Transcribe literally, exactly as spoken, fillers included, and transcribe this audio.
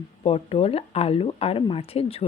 পটল, আলু আর মাছের ঝোল।